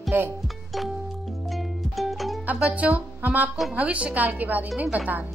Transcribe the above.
है। अब बच्चों, हम आपको भविष्य काल के बारे में बता रहे हैं।